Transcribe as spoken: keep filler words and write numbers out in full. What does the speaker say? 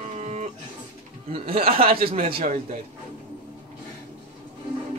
I just made sure he's dead.